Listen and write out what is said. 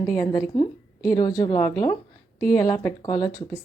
అండి అందరికీ. ఈరోజు వ్లాగ్లో టీ ఎలా పెట్టుకోవాలో చూపిస్తాను.